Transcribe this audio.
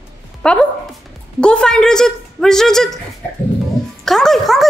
Babu, go find Rajat. Where's Rajat? कहाँ गई, कहाँ गई?